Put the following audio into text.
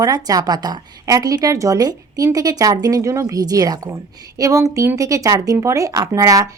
করা চা পাতা 1 লিটার জলে 3 থেকে 4 দিনের জন্য ভিজিয়ে রাখুন এবং 3 থেকে 4 দিন পরে আপনারা